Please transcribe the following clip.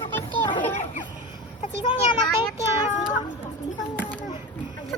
뺄게요. 저 지송이 하나 뺄게요. 지송이 하나.